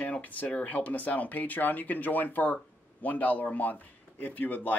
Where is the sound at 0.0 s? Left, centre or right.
Left.